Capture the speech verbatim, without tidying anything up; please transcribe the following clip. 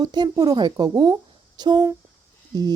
템포로 갈 거고 총 이.